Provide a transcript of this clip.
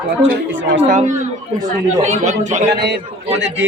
It's awesome, খুব সুন্দর। এখানে তোমাদের।